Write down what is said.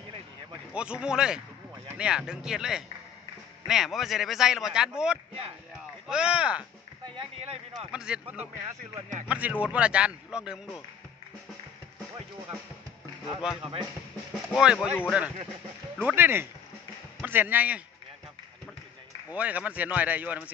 โอ้ สูบหูเลย เนี่ย ดึงเกียร์เลย แน่ บ่ว่าสิได้ไปใส่แล้วบ่ จานบูด เออ ใส่อย่างดีเลยพี่น้อง มันสิ บ่ต้องไปหาซื้อลวดยาก มันสิหลุดบ่ล่ะจาน ลองดึงมึงดู โอ้ย อยู่ครับ หลุดบ่ เอาไป โอ้ย บ่อยู่เด้อน่ะ หลุดเด้นี่ มันเส้นใหญ่ไง แม่นครับ อันนี้มันเส้นใหญ่ โอ้ย คันมันเส้นน้อยได้อยู่ อันนี้มัน